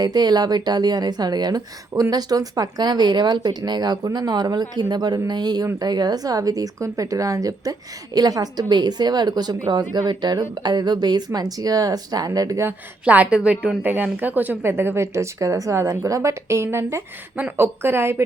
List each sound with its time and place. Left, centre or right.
0.0 s a woman's voice: right
1.9 s a woman's voice: right
8.7 s speech: right
9.9 s speech: right
11.3 s a woman's voice: right
13.1 s a woman's voice: centre; by 18.2 s right